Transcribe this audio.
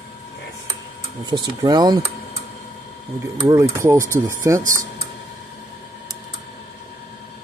Don't touch the ground. We'll get really close to the fence.